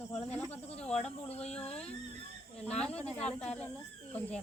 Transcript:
குழந்தையெல்லாம் பார்த்து கொஞ்சம் உடம்பு உழுவையும் நான்வெஜ் சாப்பிட்டாலே கொஞ்சம்.